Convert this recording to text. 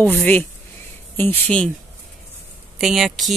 V. Enfim, tem aqui.